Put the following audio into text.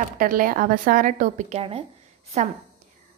ചാപ്റ്ററിലെ അവസാന ടോപ്പിക്കാണ് സം.